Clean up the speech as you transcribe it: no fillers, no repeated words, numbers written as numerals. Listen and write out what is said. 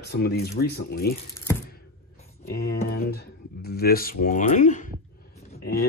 Some of these recently. And this one. And